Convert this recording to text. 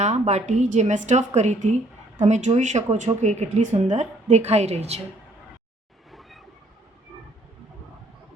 આ બાટી જે મેં સ્ટફ કરી હતી, તમે જોઈ શકો છો કે એ કેટલી સુંદર દેખાઈ રહી છે.